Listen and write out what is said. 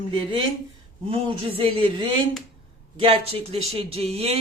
Mucizelerin gerçekleşeceği.